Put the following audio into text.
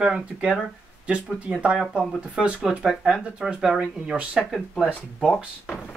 Bearing together, just put the entire pump with the first clutch pack and the thrust bearing in your second plastic box.